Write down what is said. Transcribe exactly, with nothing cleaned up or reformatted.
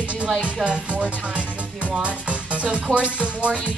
Do like uh, four times if you want. So of course, the more you